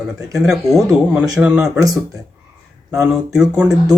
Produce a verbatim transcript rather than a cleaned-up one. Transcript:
ಯಾಕೆಂದರೆ ಓದು ಮನುಷ್ಯನನ್ನು ಬೆಳೆಸುತ್ತೆ. ನಾನು ತಿಳ್ಕೊಂಡಿದ್ದು.